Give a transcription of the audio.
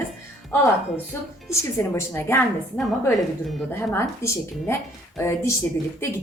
Allah korusun hiç kimsenin başına gelmesin ama böyle bir durumda da hemen diş hekimine dişle birlikte.